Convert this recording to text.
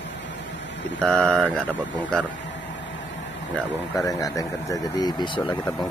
Kita nggak dapat bongkar, nggak bongkar ya, nggak ada yang kerja. Jadi besok lah kita bongkar.